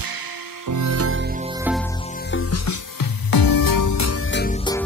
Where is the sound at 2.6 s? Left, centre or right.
Left.